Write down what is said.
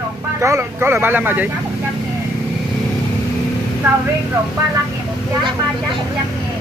Có loại 35 mà chị? Sầu riêng rụng 35 ngàn một trái, 3 trái 100 ngàn.